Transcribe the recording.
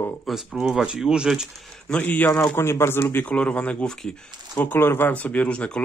spróbować i użyć. No i ja na okonie bardzo lubię kolorowane główki. Pokolorowałem sobie różne kolory.